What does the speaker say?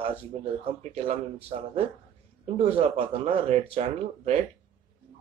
ஆர்ஜிபின்றது complete எல்லாமே mix ஆனது. இண்டிவிஜுவலாக பார்த்தோம்னா red channel red.